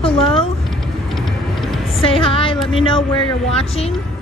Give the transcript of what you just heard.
Below, say hi, let me know where you're watching.